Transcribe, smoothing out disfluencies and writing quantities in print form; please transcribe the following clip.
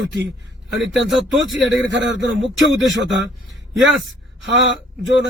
होती आणि त्यांचा तोच या ठिकाणी खऱ्या अर्थानं मुख्य उद्देश होता. यास हा जो.